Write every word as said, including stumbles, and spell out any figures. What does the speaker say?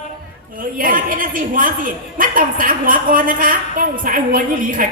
เออเอี้ย ก่อนเห็นสิหัวสิมันต้องสาหัวก่อนนะคะ ต้องสายหัวยี่หลีค่ะ